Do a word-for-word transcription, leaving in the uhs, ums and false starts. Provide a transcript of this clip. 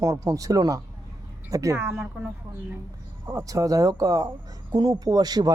তোমার ফোন ছিল না নাকি? না, আমার কোনো ফোন নেই। আচ্ছা, যাই হোক, আহ, কোনো প্রবাসী।